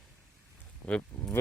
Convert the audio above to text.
Ви.